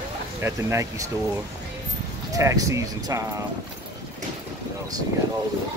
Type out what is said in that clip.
At the Nike store, tax season time. You know, so you got all the